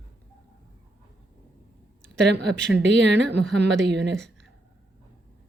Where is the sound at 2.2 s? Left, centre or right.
Right.